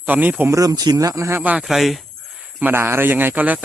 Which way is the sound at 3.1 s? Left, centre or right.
Right.